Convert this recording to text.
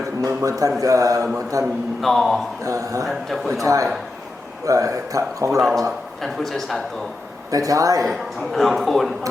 เหมือนท่านก็เหมือนท่าน นอ ฮะ ท่านเจ้าคุณ ไม่ใช่ของเราอ่ะ ท่านพุทธชาโต ไม่ใช่ น้องคุณ